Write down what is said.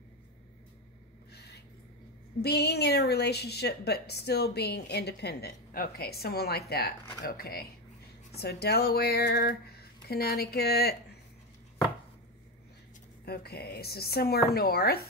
Being in a relationship, but still being independent. Okay, someone like that. Okay. So Delaware, Connecticut. Okay, so somewhere north.